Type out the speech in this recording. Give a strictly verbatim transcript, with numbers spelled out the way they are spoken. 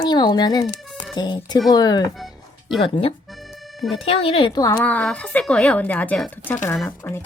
태영이만 오면은 이제 드볼이거든요. 근데 태영이를 또 아마 샀을 거예요. 근데 아직 도착을 안, 하, 안 했.